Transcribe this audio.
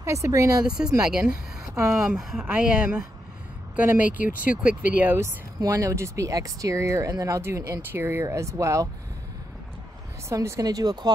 Hi Sabrina, this is Megan. I am going to make you two quick videos. One will just be exterior, and then I'll do an interior as well. So I'm just going to do a